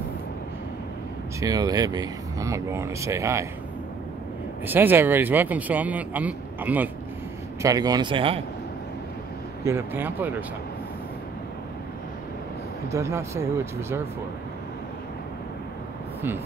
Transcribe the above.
Sino the hippie. I'm gonna go in and say hi. It says everybody's welcome, so I'm gonna try to go in and say hi. Get a pamphlet or something. It does not say who it's reserved for.